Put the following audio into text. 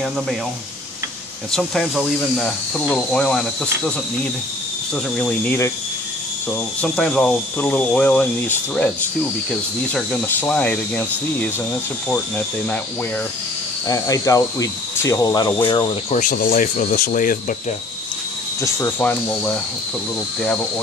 On the mail, and sometimes I'll even put a little oil on it. This doesn't really need it. So sometimes I'll put a little oil in these threads too, because these are going to slide against these, and it's important that they not wear. I doubt we'd see a whole lot of wear over the course of the life of this lathe, but just for fun, we'll put a little dab of oil.